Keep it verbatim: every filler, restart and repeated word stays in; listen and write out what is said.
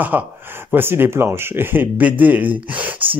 Voici les planches. Et B D, si.